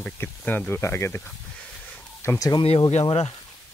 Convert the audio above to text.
कितना दूर आ गया देखो, कम से कम ये हो गया हमारा।